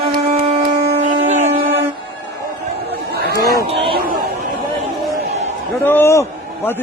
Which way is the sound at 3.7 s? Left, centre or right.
Right.